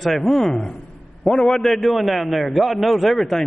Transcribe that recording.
Say, wonder what they're doing down there. God knows everything.